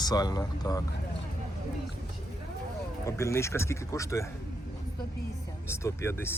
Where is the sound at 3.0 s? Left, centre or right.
Centre.